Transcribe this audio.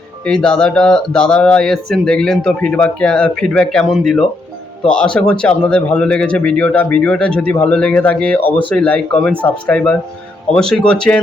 এই দাদারা এসছেন, দেখলেন তো ফিডব্যাক কেমন দিল। তো আশা করছি আপনাদের ভালো লেগেছে ভিডিওটা। ভিডিওটা যদি ভালো লেগে থাকে অবশ্যই like, comment, subscriber অবশ্যই করছেন।